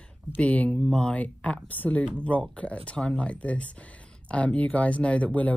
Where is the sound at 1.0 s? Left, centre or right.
Left.